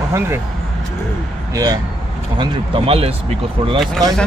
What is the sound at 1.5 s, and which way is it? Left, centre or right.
Speech, centre.